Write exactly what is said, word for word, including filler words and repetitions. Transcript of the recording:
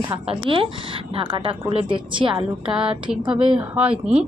ঢাকা দিয়ে ঢাকাটা খুলে দেখছি আলুটা ঠিকভাবে হয়নি।